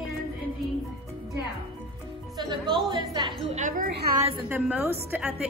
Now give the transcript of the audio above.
Hands ending down. So the goal is that whoever has the most at the